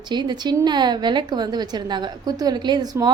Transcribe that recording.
இந்த சின்ன விளக்கு வந்து வச்சுருந்தாங்க. குத்து விளக்குலேயே இது ஸ்மால்.